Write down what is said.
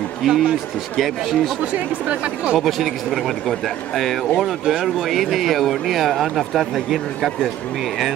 Στις σκέψεις. Όπως είναι και στην πραγματικότητα. Όπως είναι και στην πραγματικότητα. Όλο το έργο είναι η αγωνία αν αυτά θα γίνουν κάποια στιγμή.